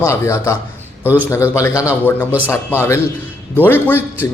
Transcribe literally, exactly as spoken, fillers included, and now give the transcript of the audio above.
આવ્યા હતા. ભરૂચ નગરપાલિકાના વોર્ડ નંબર સાતમાં આવેલ ધોળીકુઈ.